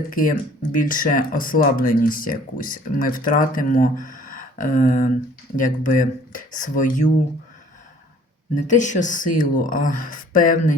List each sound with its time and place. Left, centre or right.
0.1 s speech: left
8.6 s speech: left